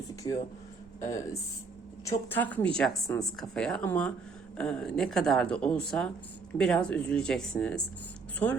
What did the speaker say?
Gözüküyor. Çok takmayacaksınız kafaya ama ne kadar da olsa biraz üzüleceksiniz. Sonra.